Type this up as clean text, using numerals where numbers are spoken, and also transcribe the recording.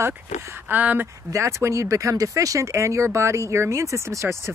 That's when you'd become deficient and your body, your immune system starts to